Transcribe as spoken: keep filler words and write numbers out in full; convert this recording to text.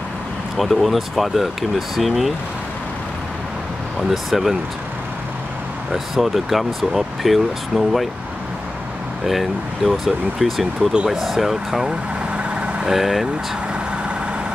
Or the owner's father came to see me on the seventh. I saw the gums were all pale, snow white, and there was an increase in total white cell count, and